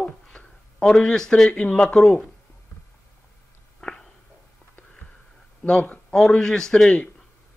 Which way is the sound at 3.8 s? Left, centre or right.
Centre.